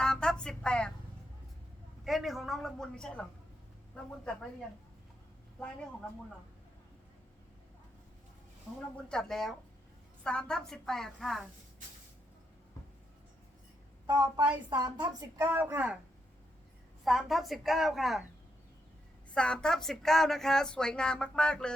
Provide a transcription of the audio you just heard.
3/18เอ๊ะนี่ของน้องละมุนไม่ใช่เหรอ ละมุนจัดไว้หรือยัง ลายนี้ของละมุนเหรอ ของละมุนจัดแล้ว3/18ค่ะ ต่อไป3/19ค่ะ3/19ค่ะ3/19นะคะ สวยงามมาก ๆ เลย